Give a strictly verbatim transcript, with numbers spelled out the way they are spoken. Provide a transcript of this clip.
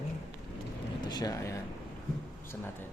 Ito siya, ayan. Buksan natin.